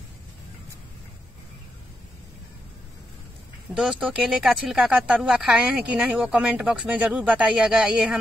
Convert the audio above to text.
दोस्तों, केले का छिलका का तरुआ खाए हैं कि नहीं वो कमेंट बॉक्स में जरूर बताइएगा। ये हम।